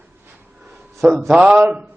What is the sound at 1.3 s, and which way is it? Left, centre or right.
Speech, centre.